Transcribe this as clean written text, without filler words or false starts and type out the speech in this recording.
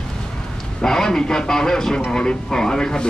来，我物件包好先予你，吼，按呢较袂。